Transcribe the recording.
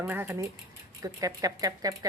นะฮะคันนี้แก๊บแก๊บแก๊บแก๊บแก๊บ